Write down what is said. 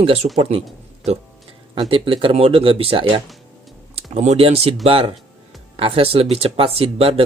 Nggak support nih. Tuh, anti flicker mode nggak bisa ya. Kemudian sidebar, akses lebih cepat sidebar.